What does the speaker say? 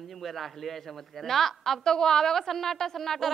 जी, मुझे राख लियो, ऐसा मत करे। ना, अब तो वो आवेगा सन्नाटा, सन्नाटा।